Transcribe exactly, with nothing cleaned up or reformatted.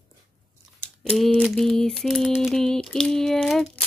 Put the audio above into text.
A B C D E F.